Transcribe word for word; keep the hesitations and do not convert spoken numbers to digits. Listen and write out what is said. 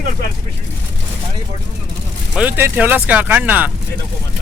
मयूर, ते ठेवलास का? काढ ना.